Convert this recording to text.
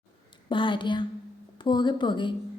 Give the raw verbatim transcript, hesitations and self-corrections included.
ഭാര്യ പോകെ പോകെ.